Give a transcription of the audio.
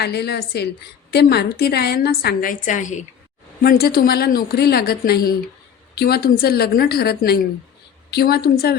आलेलं असेल ते मारुतीरायांना सांगायचं आहे. म्हणजे तुम्हाला नोकरी लागत नाही किंवा तुमचं लग्न ठरत नाही किंवा तुमचा.